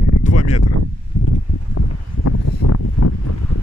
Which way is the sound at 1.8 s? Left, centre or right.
Left.